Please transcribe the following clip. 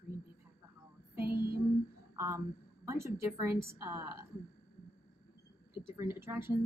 Green Bay Packer Hall of Fame, a bunch of different attractions.